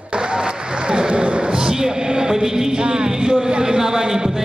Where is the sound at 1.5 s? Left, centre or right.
Centre.